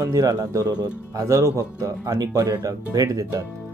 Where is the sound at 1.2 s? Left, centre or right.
Right.